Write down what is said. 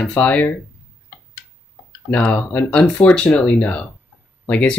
Fire? No, unfortunately, no. I guess.